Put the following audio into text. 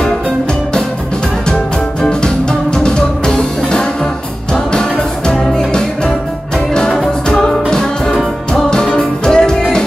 A húgok a város felébred, világos.